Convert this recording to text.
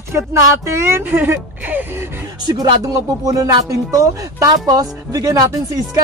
Basket natin. Siguradong mapupuno natin to. Tapos, bigyan natin si Sky.